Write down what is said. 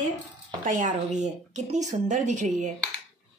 तैयार हो गई है, कितनी सुंदर दिख रही है।